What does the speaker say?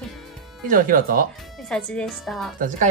以上、ヒロとみさちでした。また次回。